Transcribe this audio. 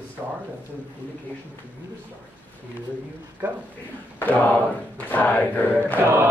Star, that's an indication for you to start. Here you go. Dog, tiger, dog.